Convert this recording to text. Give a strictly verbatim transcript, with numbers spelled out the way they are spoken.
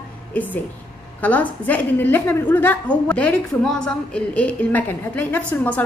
إزاي. خلاص، زائد ان اللي إحنا بنقوله ده هو دارج في معظم الايه المكن، هتلاقي نفس المسارات.